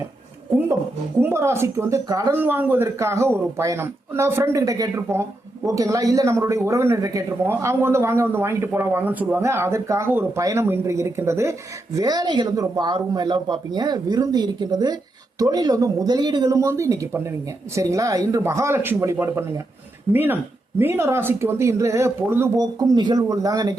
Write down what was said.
கும்பராசிக்கு வந்து கடன் வாங்குவதற்காக ஒரு பயணம். நான் ஃப்ரெண்டு கிட்ட கேட்டிருப்போம், ஓகேங்களா, இல்லை நம்மளுடைய உறவினர்கிட்ட கேட்டிருப்போம். அவங்க வந்து வாங்க வந்து வாங்கிட்டு போலாம் வாங்கன்னு சொல்லுவாங்க. அதற்காக ஒரு பயணம் இன்று இருக்கின்றது. வேலைகள் வந்து ரொம்ப ஆர்வமாக எல்லாம் பார்ப்பீங்க. விருந்து இருக்கின்றது. தொழில் வந்து முதலீடுகளும் வந்து இன்னைக்கு பண்ணுவீங்க, சரிங்களா. இன்று மகாலட்சுமி வழிபாடு பண்ணுங்க. மீன ராசிக்கு வந்து இன்று பொழுதுபோக்கும் நிகழ்வுகள் தாங்க இன்னைக்கு.